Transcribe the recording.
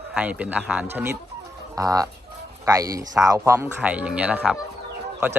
ให้เป็นอาหารชนิด ไก่สาวพร้อมไข่อย่างเงี้ยนะครับ ก็จะ